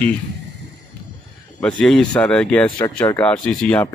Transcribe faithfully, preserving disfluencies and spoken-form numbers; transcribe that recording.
बस यही हिस्सा रह गया स्ट्रक्चर का, R C C यहाँ पे।